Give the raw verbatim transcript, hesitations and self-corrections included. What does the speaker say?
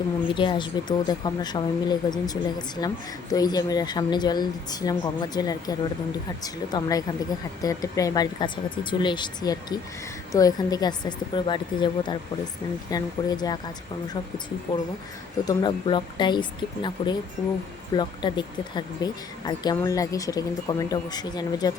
মন্দিরে আসবে। তো দেখো আমরা সবাই মিলে কজন চলে গেছিলাম। তো এই যে আমরা সামনে জল দিচ্ছিলাম, গঙ্গার জল আর কি, আর ওরা দণ্ডি খাটছিল। তো আমরা এখান থেকে খাটতে খাটতে প্রায় বাড়ির কাছাকাছি চলে এসেছি আর কি। তো এখান থেকে আস্তে আস্তে করে বাড়িতে যাব, তারপরে স্নান টান করে যা কাজকর্ম সব কিছুই করবো। তো তোমরা ব্লগটাই স্কিপ না করে পুরো ব্লগটা দেখতে থাকবে, আর কেমন লাগে সেটা কিন্তু কমেন্টে অবশ্যই জানাবে। যত।